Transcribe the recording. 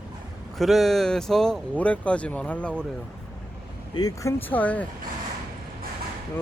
그래서 올해까지만 하려고 그래요. 이 큰 차에.